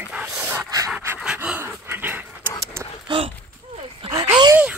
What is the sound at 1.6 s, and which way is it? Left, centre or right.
Dog, right.